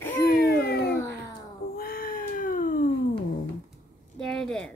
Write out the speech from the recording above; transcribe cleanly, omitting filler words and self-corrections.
Cool. Wow. There it is.